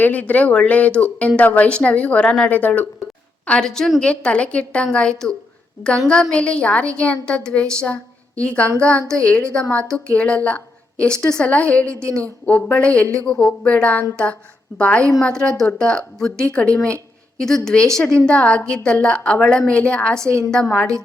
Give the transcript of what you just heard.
ಹೇಳಿದ್ರೆ ಒಳ್ಳೆಯದು ಎಂದ ವೈಷ್ಣವಿ ಹೊರ ನಡೆದಳು. ಅರ್ಜುನ್ಗೆ ತಲೆ ಕೆಟ್ಟಂಗಾಯ್ತು. ಗಂಗಾ ಮೇಲೆ ಯಾರಿಗೆ ಅಂತ ದ್ವೇಷ? ಈ ಗಂಗಾ ಅಂತೂ ಹೇಳಿದ ಮಾತು ಕೇಳಲ್ಲ. ಎಷ್ಟು ಸಲ ಹೇಳಿದ್ದೀನಿ ಒಬ್ಬಳೇ ಎಲ್ಲಿಗೂ ಹೋಗ್ಬೇಡ ಅಂತ. ಬಾಯಿ ಮಾತ್ರ ದೊಡ್ಡ, ಬುದ್ಧಿ ಕಡಿಮೆ. ಇದು ದ್ವೇಷದಿಂದ ಆಗಿದ್ದಲ್ಲ, ಅವಳ ಮೇಲೆ ಆಸೆಯಿಂದ ಮಾಡಿದ್ದು.